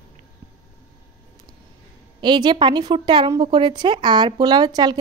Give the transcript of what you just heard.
এই যে পানি ফুটতে আরম্ভ করেছে, আর পোলাওয়ের চাল।